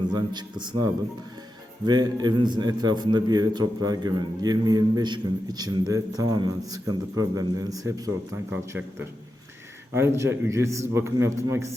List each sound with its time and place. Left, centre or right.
0.1 s a man's voice: centre
9.9 s a man's voice: centre